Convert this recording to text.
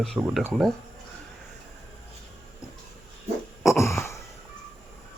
আছোঁ গোটেইখনে।